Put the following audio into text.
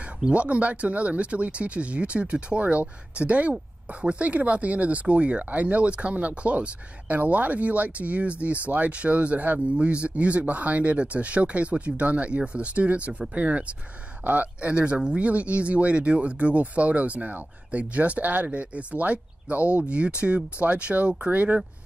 Welcome back to another Mr. Lee Teaches YouTube tutorial. Today, we're thinking about the end of the school year. I know it's coming up close, and a lot of you like to use these slideshows that have music behind it to showcase what you've done that year for the students and for parents. And there's a really easy way to do it with Google Photos now. They just added it. It's like the old YouTube slideshow creator.